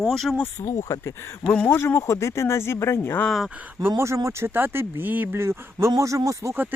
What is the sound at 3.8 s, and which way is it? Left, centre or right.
Speech, right.